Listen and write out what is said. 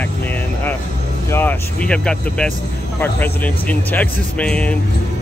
Man. Gosh, we have got the best park presidents in Texas, man.